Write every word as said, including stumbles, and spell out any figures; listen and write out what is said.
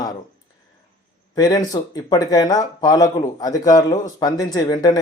Parents ఇప్పటికైనా పాలకులు, అధికారులు స్పందించి వెంటనే.